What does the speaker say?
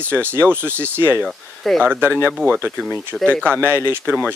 Jau susisiejo. Taip. Ar dar nebuvo tokių minčių? Taip. Tai ką, meilė iš pirmo